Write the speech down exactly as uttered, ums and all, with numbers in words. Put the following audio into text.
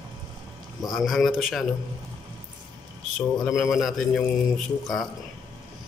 Maanghang na to siya, no? So, alam naman natin yung suka.